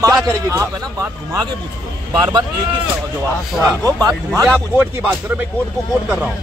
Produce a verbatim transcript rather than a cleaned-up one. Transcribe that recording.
क्या करेंगे? आप है ना बात घुमा के पूछ लो, बार बार एक ही जवाब हाँ। को बात घुमा। आप कोर्ट की बात करो, मैं कोर्ट को कोर्ट कर रहा हूँ।